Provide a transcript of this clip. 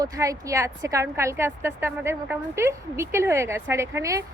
কোথায় কি আছে, কারণ কালকে আস্তে আস্তে আমাদের মোটামুটি বিকেল হয়ে গেছে। আর এখানে